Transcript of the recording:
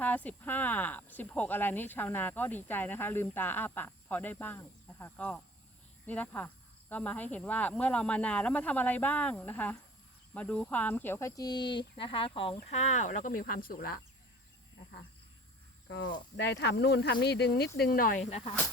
ถ้า15 16อะไรนี้ชาวนาก็ดีใจนะคะ ลืมตาอ้าปากพอได้บ้างนะคะ ก็ นี่แหละค่ะ ก็มาให้เห็นว่าเมื่อเรามานาแล้วมาทำอะไรบ้างนะคะ มาดูความเขียวขจีนะคะของข้าวแล้วก็มีความสุขละ นะคะ ก็ได้ทำนู่นทำนี่ดึงนิดดึงหน่อยนะคะ